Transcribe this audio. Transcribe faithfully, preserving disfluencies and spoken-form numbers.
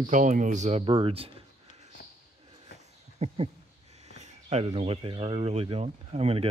Calling those uh, birds. I don't know what they are. I really don't. I'm gonna get.